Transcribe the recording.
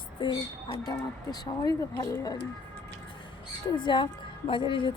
আড্ডা মারতে সবারই তো ভালো লাগে। তো যাক, বাজারে যেতে।